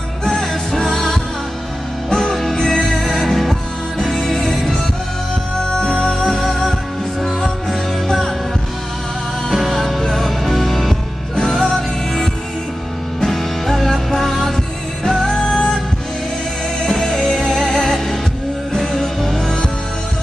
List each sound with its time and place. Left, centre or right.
0.3 s music: centre
2.5 s music: centre
2.9 s music: centre
5.6 s music: left
6.4 s music: centre
9.5 s music: centre
16.8 s music: centre